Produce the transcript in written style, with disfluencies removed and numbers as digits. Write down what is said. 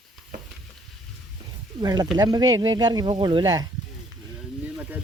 വെള്ളത്തിലാകുമ്പോൾ വേഗം വേഗം ഇറങ്ങിപ്പോക്കോളൂ അല്ലേ? ഇനി മറ്റേ.